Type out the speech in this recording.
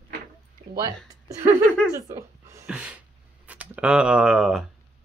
What? Just.